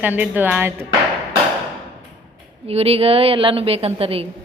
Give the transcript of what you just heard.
ಅಂದಿದ್ದು ಆಯಿತು. ಇವ್ರಿಗೆ ಎಲ್ಲನೂ ಬೇಕಂತಾರೆ ಈಗ.